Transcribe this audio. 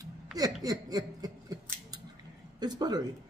It's buttery.